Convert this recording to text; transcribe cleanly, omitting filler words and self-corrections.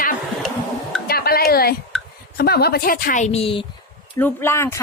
กับอะไรเอ่ย เขาบอกว่าประเทศไทยมี รูปร่าง